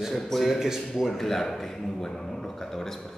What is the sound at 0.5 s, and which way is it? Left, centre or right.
Speech, centre.